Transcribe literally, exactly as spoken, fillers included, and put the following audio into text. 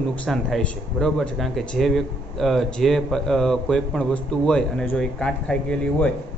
નુકસાન થાય છે, બરાબર છે? કારણ કે જે વ્યક્ જે કોઈ પણ વસ્તુ હોય અને જો એ કાટ ખાઈ ગયેલી હોય.